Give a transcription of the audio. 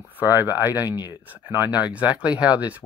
for over 18 years, and I know exactly how this